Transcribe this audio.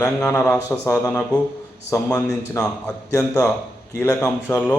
తెలంగాణ రాష్ట్ర సాధనకు సంబంధించిన అత్యంత కీలక అంశాల్లో.